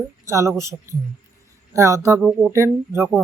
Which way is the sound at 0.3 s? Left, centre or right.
Centre.